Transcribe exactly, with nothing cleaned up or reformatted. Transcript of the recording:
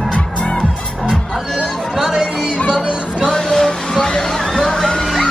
Alles klar, Ladies, alles klar, Jungs, alles klar, Ladies.